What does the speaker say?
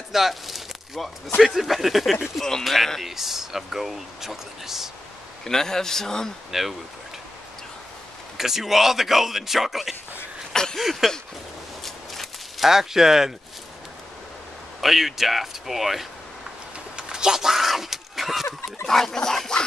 It's not. You want this? Fix it better. Oh man. Candies of gold chocolateness. Can I have some? No, Rupert. Because you are the golden chocolate. Action! Are you daft, boy? Shut up!